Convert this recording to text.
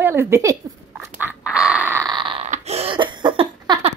Hell is this?